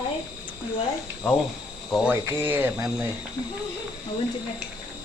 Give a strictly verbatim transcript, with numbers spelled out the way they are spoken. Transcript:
อยู่อะไร เอากอยเก้แม่มเลย เอาวุ้นจิ้มเลย.